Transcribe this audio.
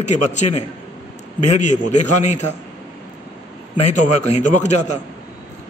के बच्चे ने भेड़िए को देखा नहीं था, नहीं तो वह कहीं दुबक जाता।